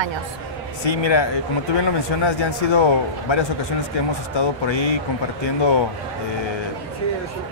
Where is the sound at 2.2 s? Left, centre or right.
Left.